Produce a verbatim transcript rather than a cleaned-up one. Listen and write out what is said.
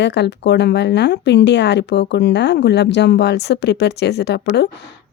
కలుపుకోవడం వలన పిండి ఆరిపోకుండా గులాబ్ జామ్ బాల్స్ ప్రిపేర్ చేసేటప్పుడు.